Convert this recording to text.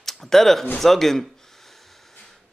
דרך מ'זאגן.